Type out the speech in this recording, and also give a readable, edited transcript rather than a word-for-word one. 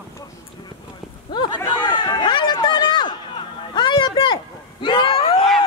Ajde, Tano! Ajde, bre! Bravo!